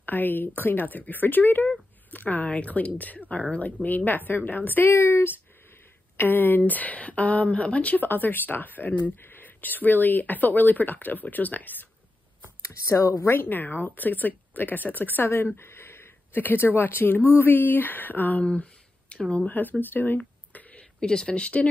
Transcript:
I cleaned out the refrigerator. I cleaned our like main bathroom downstairs and a bunch of other stuff, and just really, I felt really productive, which was nice. So right now, it's like I said, it's like 7. The kids are watching a movie. I don't know what my husband's doing. We just finished dinner.